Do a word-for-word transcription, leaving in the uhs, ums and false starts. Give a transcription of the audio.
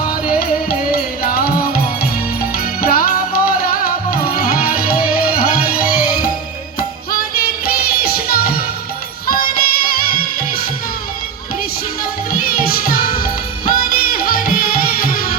Hare Ram Ram Ram Hare Hare. Hare Krishna Hare Krishna Krishna Krishna Hare Hare.